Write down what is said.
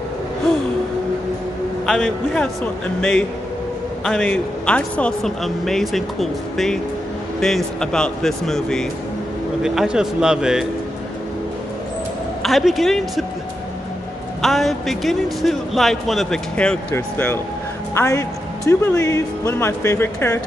I mean, we have some amazing, I mean, I saw some amazing cool things about this movie. I just love it. I'm beginning to like one of the characters though. I do believe one of my favorite characters.